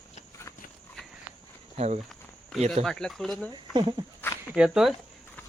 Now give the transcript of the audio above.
हा बघा, येतो. पाटलाक सोडत नाही. येतोय.